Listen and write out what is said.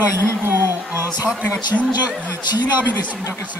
19 사태가 진압이 됐으면 좋겠어요.